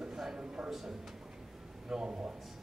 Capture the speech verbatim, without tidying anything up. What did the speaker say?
The kind of person Noam was.